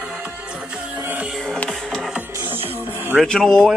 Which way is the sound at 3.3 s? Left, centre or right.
Centre.